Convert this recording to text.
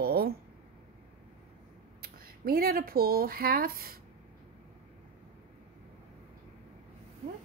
Meet at a pool, half. What?